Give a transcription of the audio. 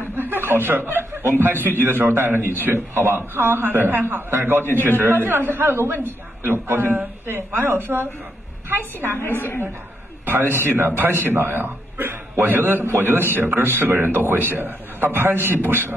好吃。我们拍续集的时候带着你去，好吧？好好，对，太好了。但是高进确实，高进老师还有个问题啊。哎呦，高进。对，网友说，拍戏难还是写歌难？拍戏难，拍戏难呀。我觉得写歌是个人都会写，但拍戏不是。